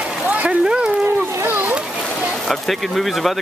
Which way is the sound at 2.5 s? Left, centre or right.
Centre.